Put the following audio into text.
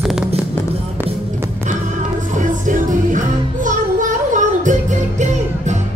Ours will still be hot. Waddle, waddle, waddle, dig, dig, dig.